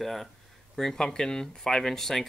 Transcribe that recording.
Green pumpkin 5-inch Senko.